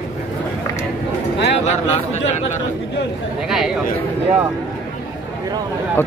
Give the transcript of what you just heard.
Ayo, 14. Ya.